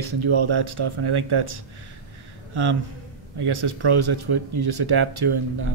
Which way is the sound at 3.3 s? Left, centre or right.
Right.